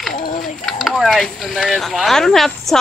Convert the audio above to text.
Oh my god. More ice than there is water. I don't have to talk.